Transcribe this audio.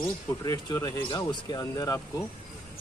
Footrest जो रहेगा उसके अंदर आपको।